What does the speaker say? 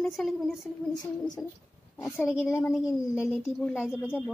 চেলেকিব, চেলেকিব, চেলেকিব, চেলেকি চেলেকি দিলে মানে কি লেলেটিবোৰ ওলাই যাব যে।